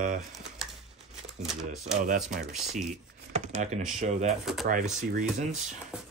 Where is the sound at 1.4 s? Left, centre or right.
Centre.